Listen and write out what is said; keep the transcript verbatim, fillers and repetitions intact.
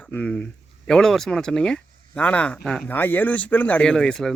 ம். எவ்வளோ வருஷமான சொன்னீங்க? நானா? நான் ஏழு வயசு பேர்லேருந்து ஆடு. ஏழு வயசுல.